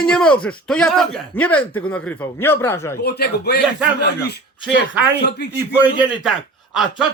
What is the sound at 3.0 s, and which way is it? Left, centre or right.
Speech, left.